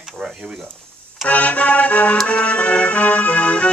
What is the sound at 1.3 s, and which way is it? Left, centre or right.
Music, left.